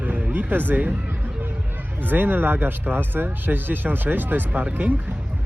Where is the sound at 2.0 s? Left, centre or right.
Right.